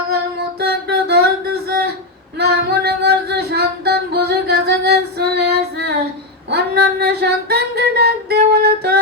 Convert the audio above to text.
পাগল মতো একটা ধরতেছে। মা মনে করছে সন্তান বুঝে কাছাকাছি চলে আসে। অন্যান্য সন্তানকে ডাক দিয়ে বলে, তোরা।